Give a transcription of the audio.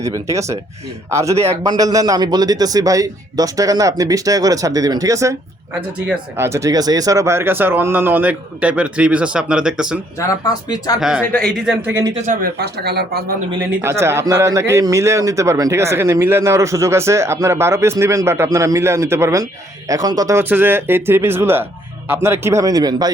দিবেন, ঠিক আছে? আর যদি এক বান্ডেল নেন, আমি বলে দিতেছি ভাই, 10 টাকা না, আপনি 20 টাকা করে ছাড় দিয়ে দিবেন, ঠিক আছে? আচ্ছা, ঠিক আছে। আচ্ছা, ঠিক আছে। এছাড়াও ভাইয়ের কাছে আর অন্যান্য অনেক টাইপের থ্রি পিস আছে, আপনারা দেখতেছেন। যারা 5 পিস 4 পিস এটা এই ডিজাইন থেকে নিতে চাবে, 5টা কালার 5 বান্ডেল মিলে নিতে চাবে, আপনারা নাকি মিলে নিতে পারবেন, ঠিক আছে? এখানে মিলে নেওয়ারও সুযোগ আছে। আপনারা 12 পিস নেবেন, বাট আপনারা মিলে নিতে পারবেন। এখন কথা হচ্ছে যে এই থ্রি পিসগুলা আপনারা কিভাবে নেবেন ভাই?